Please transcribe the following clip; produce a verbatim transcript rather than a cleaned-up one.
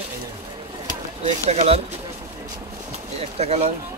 এই একটা কালার, একটা কালার।